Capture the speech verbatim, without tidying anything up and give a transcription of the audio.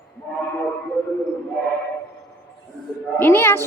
Mini, আসো।